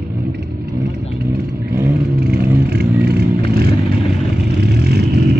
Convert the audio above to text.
(no speech)